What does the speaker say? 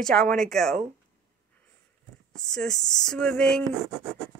Which I want to go. So swimming,